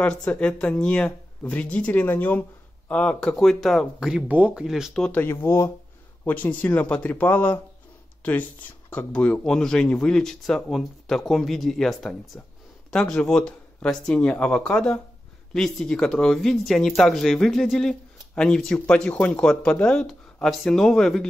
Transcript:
Кажется, это не вредители на нем, а какой-то грибок или что-то его очень сильно потрепало. То есть, как бы он уже не вылечится, он в таком виде и останется. Также вот растение авокадо. Листики, которые вы видите, они также и выглядели. Они потихоньку отпадают, а все новые выглядят.